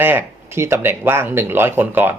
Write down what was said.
รกที่ตำแหน่งว่าง 100 คนก่อน